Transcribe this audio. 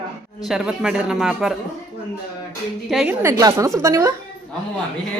ಶರ್ಬತ್ ಮಾಡಿದ್ರ ನಮ್ಮ ಅಪ್ಪಾರ. ಕೆಳಗಿನ ಗ್ಲಾಸ್ ಅನ್ನ ಸ್ವಲ್ಪ ನೀವು.